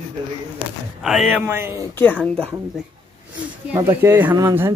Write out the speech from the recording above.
आइएमै के खाने त खानु चाहिँ, म त केही खानु मन छैन।